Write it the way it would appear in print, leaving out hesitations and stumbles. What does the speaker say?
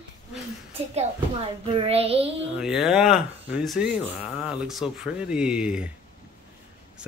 We took out my braid. Oh yeah, let me see. Wow, it looks so pretty.